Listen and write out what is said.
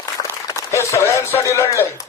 हे सगळ्यांसाठी लढले.